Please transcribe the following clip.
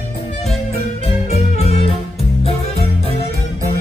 (no speech)